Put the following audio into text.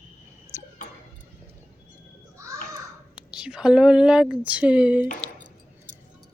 কি ভালো লাগছে।